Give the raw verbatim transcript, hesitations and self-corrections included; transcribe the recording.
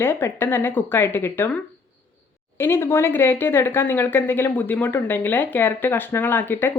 പെട്ടെന്ന് തന്നെ കുക്കായിട്ട് കിട്ടും. ഇനി ഇതുപോലെ ഗ്രേറ്റ് ചെയ്തെടുക്കാൻ നിങ്ങൾക്ക് എന്തെങ്കിലും ബുദ്ധിമുട്ടുണ്ടെങ്കിൽ ക്യാരറ്റ് കഷ്ണങ്ങളാക്കിയിട്ട്.